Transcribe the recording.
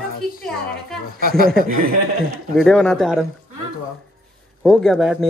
Video बनाते आ रहा हूँ। हो गया, बैठ नहीं।